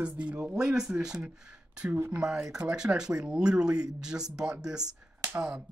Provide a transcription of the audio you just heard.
This is the latest addition to my collection. I actually literally just bought this.